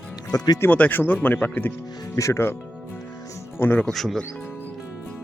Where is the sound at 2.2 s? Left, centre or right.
Left.